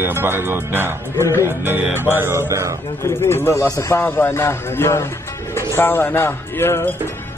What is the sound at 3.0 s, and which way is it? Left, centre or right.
A man's voice, left.